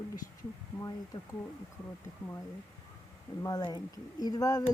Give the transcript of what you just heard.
Ліщук має таку і кротик має маленький. І два.